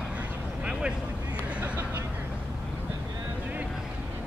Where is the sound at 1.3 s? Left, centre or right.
Right.